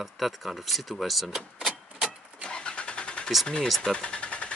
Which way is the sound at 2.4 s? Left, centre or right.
Centre.